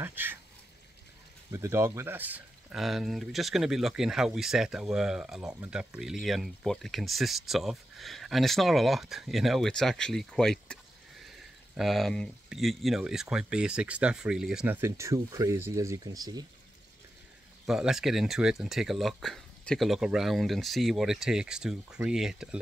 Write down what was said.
With the dog with us, and we're just going to be looking how we set our allotment up really and what it consists of. And it's not a lot, you know, it's actually quite you know, it's quite basic stuff really. It's nothing too crazy, as you can see. But let's get into it and take a look around and see what it takes to create a